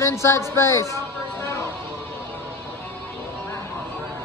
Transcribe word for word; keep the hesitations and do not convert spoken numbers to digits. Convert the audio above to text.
Inside space.